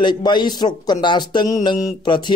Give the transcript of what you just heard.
លេខ3ស្រុកកណ្ដាលស្ទឹង និងប្រធាន។